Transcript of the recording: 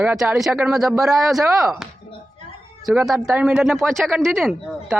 40 સેકન્ડમાં જબ્બર આવ્યો છે હો. શું કે તાર 3 મિનિટ ને 5 સેકન્ડ થઈ હતી ને?